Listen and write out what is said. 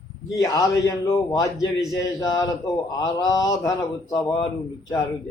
ఈ ఆలయంలో వాద్య విశేషాలతో ఆరాధన ఉత్సవాలు, నృత్యాలు.